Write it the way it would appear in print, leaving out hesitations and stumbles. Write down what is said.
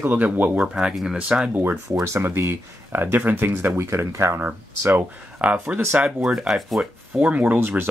A look at what we're packing in the sideboard for some of the different things that we could encounter. So for the sideboard, I've put 4 Mortals.